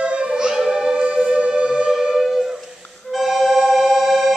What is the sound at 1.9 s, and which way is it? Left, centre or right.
Music, centre.